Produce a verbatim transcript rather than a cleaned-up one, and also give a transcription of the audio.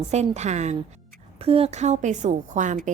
เส้นทาง เพื่อเข้าไปสู่ความเป็น